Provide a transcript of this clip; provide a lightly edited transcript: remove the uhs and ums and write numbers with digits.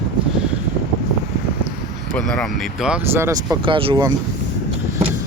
Панорамний дах зараз покажу вам.